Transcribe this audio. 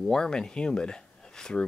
Warm and humid through